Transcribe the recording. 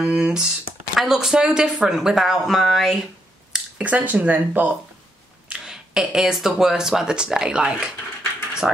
I look so different without my extensions in, but it is the worst weather today. Like, sorry.